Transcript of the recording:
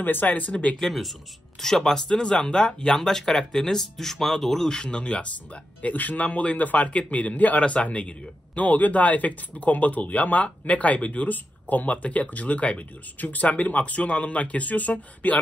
Vesairesini beklemiyorsunuz. Tuşa bastığınız anda yandaş karakteriniz düşmana doğru ışınlanıyor aslında. Işınlanma olayını da fark etmeyelim diye ara sahne giriyor. Ne oluyor? Daha efektif bir combat oluyor ama ne kaybediyoruz? Combat'taki akıcılığı kaybediyoruz. Çünkü sen benim aksiyon anımdan kesiyorsun. Bir ara